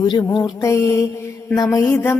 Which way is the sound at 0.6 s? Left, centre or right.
Left.